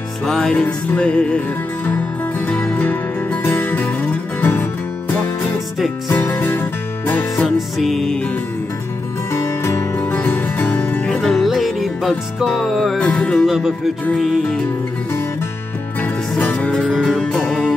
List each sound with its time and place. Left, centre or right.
0.2 s music: centre
2.4 s music: left
6.1 s music: left
7.4 s music: centre
9.3 s music: left
10.1 s music: left
11.1 s music: centre
13.5 s music: centre
16.0 s music: centre